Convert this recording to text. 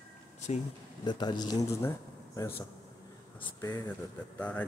Sim, detalhes lindos, né? Olha só. As pedras, detalhes.